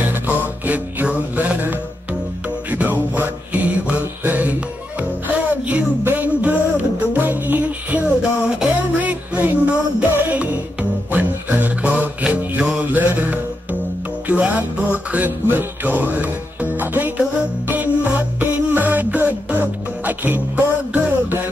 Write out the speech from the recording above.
Santa Claus gets your letter, you know what he will say. Have you been good the way you should on every single day? When Santa Claus gets your letter to ask for Christmas toys, I take a look in my good book I keep for girls.